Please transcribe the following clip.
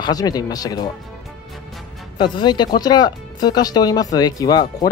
初めて見ましたけど。さあ、続いてこちら通過しております駅は、これ。